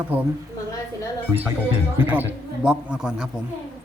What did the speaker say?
ผม สมัครไลน์เสร็จแล้วเหรอ Recycle bin. แล้วก็บล็อกมาก่อนครับผม